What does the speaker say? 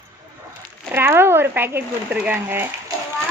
ரவை ஒரு பேக்கெட் கொடுத்துருக்காங்க.